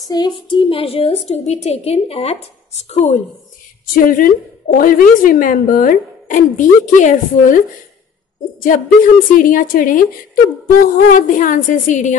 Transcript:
Safety measures to be taken at school. Children, always remember and be careful. जब भी हम सीढ़ियाँ चढ़ें तो बहुत ध्यान से सीढ़ियाँ।